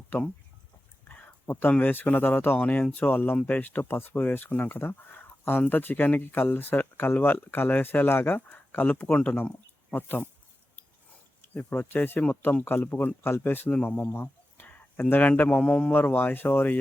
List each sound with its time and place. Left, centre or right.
1.0 s a sound: left
1.8 s speech: left
11.5 s speech: left
14.1 s bird: left
15.1 s speech: left
15.9 s speech: left